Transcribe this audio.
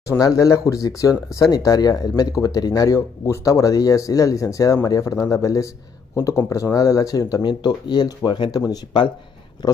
Personal de la jurisdicción sanitaria, el médico veterinario Gustavo Aradillas y la licenciada María Fernanda Vélez, junto con personal del Ayuntamiento y el subagente municipal.